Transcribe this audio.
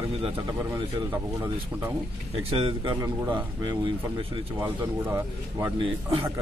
మీద చట్టపరమైన చర్యలు తప్పకుండా తీసుకుంటాము. ఎక్సైజ్ అధికారులను కూడా మేము ఇన్ఫర్మేషన్ ఇచ్చి వాళ్ళతో కూడా వాటిని.